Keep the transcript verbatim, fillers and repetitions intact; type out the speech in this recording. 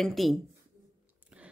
Seventeen.